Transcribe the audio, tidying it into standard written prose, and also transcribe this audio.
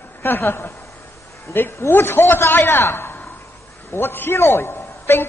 你估錯晒啦！我此來並。